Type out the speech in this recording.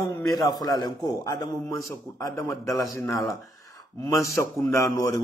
Meeta a fo la le ko Adama dalasi naa la mansakundaa nooriŋo.